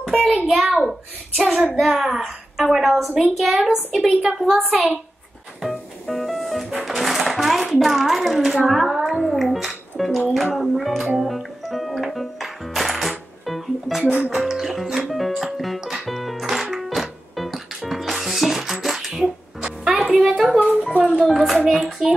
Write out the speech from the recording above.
Super legal te ajudar a guardar os brinquedos e brincar com você. Ai, que da hora, da hora. Meu amado. Ai, deixa eu ver. Ai, prima, é tão bom quando você vem aqui.